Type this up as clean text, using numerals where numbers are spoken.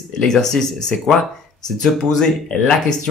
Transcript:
L'exercice, c'est quoi? C'est de se poser la question.